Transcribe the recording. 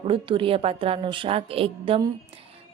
આપણું તુરિયા પાત્રાનું શાક એકદમ.